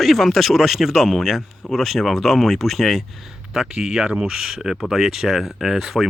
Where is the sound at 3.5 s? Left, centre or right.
Right.